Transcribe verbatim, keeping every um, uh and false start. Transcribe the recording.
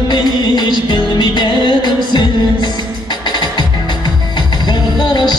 Hiç bilmegenimsiz. Bir qarash.